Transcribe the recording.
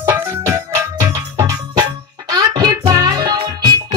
आंखें वालों ने।